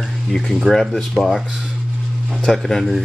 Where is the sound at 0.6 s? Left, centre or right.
Centre.